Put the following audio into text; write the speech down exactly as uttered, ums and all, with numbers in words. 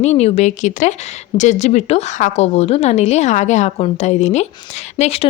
ನೀವು ಬೇಕಿದ್ದರೆ ಜಜ್ಜಿಬಿಟ್ಟು ಹಾಕೋಬೋದು. ನಾನಿಲ್ಲಿ ಹಾಗೆ ಹಾಕ್ಕೊಳ್ತಾ ಇದ್ದೀನಿ. ನೆಕ್ಸ್ಟ್.